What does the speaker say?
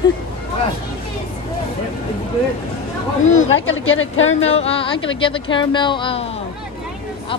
I gotta get a caramel. I gotta get the caramel.